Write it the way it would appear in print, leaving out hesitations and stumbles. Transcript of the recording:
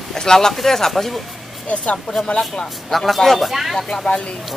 Es laklak itu es apa sih, Bu? Es campur sama laklak. Laklak itu apa? Laklak Bali.